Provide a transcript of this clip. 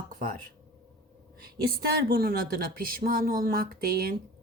Var. İster bunun adına pişman olmak deyin,